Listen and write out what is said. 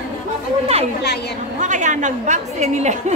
Kulay. Kulayan. Mga kaya nag-box eh nila.